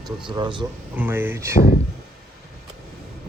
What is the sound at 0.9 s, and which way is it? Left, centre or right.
Speech, centre.